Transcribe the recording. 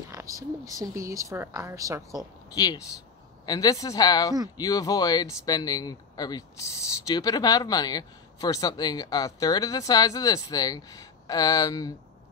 Have some mason bees for our circle. Yes. And this is how you avoid spending a stupid amount of money for something a third of the size of this thing.